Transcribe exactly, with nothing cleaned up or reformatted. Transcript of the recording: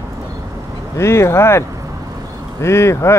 Игорь! Игорь!